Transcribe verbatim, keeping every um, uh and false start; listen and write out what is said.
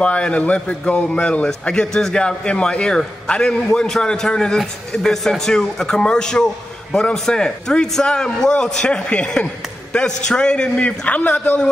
By an Olympic gold medalist. I get this guy in my ear. I didn't wasn't trying to turn this into a commercial, but I'm saying three-time world champion that's training me. I'm not the only one.